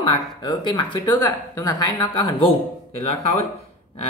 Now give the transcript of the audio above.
Mà ở cái mặt phía trước á, chúng ta thấy nó có hình vuông thì là khối.